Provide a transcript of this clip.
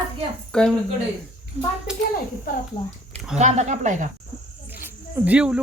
काय म्हणतो? भात बी केलाय की परातला. कांदा कापलाय का? जेवलो.